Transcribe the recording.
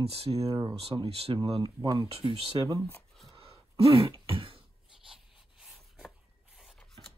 Or something similar, 127.